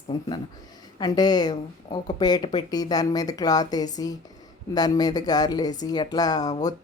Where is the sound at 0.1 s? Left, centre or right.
Centre.